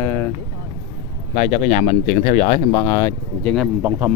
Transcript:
Đây cho cái nhà mình tiện theo dõi. Bằng trên cái bông thom.